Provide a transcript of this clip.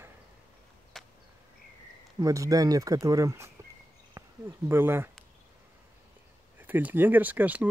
Вот здание, в котором была фельдъегерская служба.